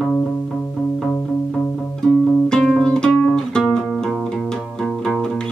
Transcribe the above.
(no speech)